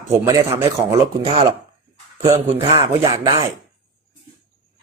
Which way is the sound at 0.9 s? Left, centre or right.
Right.